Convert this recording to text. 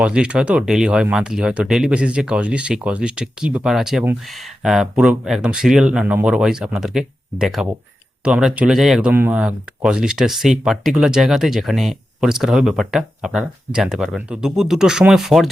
Cause list হয় তো daily হয়, মান্থলি হয়, তো ডেলি বেসিস যে কজ লিস্ট, সেই কজ লিস্টে কী ব্যাপার আছে এবং পুরো একদম serial number wise আপনাদেরকে দেখাবো। তো আমরা চলে যাই একদম কজ লিস্টের সেই পার্টিকুলার জায়গাতে যেখানে পরিষ্কারভাবে ব্যাপারটা আপনারা জানতে পারবেন। তো দুপুর 2টোর সময় ফর